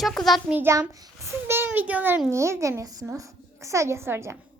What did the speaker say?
Çok uzatmayacağım. Siz benim videolarımı niye izlemiyorsunuz? Kısaca soracağım.